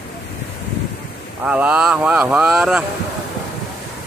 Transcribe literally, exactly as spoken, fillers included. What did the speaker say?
Vai lá, vai a vara.